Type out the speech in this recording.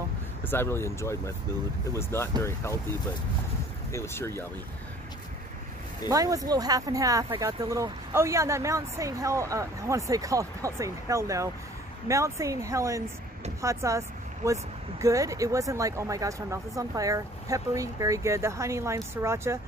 Because I really enjoyed my food. It was not very healthy, but it was sure yummy. And mine was a little half and half. I got the little, oh yeah, that Mount St. Hel, I want to say called Mount St. Hell no. Mount St. Helens hot sauce was good. It wasn't like, oh my gosh, my mouth is on fire. Peppery, very good. The honey lime sriracha.